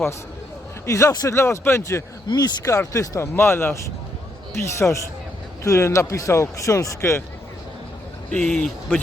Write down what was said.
Was. I zawsze dla was będzie Miszka, artysta, malarz, pisarz, który napisał książkę i będzie.